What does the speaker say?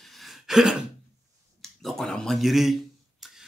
Donc on a maniéré.